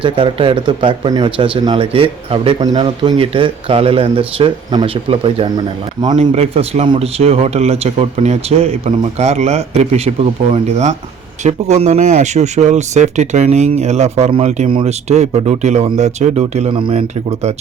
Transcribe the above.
கரெக்டாக எடுத்து பேக் பண்ணி வச்சாச்சு. நாளைக்கு அப்படியே கொஞ்ச நேரம் தூங்கிட்டு காலையில் எழுந்திரிச்சு நம்ம ஷிப்பில் போய் ஜாயின் பண்ணிடலாம். மார்னிங் பிரேக்ஃபாஸ்ட்லாம் முடிச்சு ஹோட்டலில் செக் அவுட் பண்ணியாச்சு. இப்போ நம்ம காரில் திருப்பி ஷிப்புக்கு போக வேண்டியதான். ஷிப்புக்கு வந்தோடனே as usual safety training எல்லா ஃபார்மாலிட்டியும் முடிச்சுட்டு இப்போ டியூட்டியில் வந்தாச்சு. டியூட்டியில் நம்ம என்ட்ரி கொடுத்தாச்சு.